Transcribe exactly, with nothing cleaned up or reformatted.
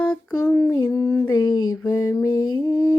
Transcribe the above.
காக்கும் என் தெய்வமே.